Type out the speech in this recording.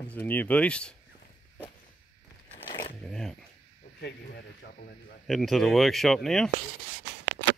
Here's the new beast. Check it out. We'll keep him out of trouble anyway. Heading to the workshop now.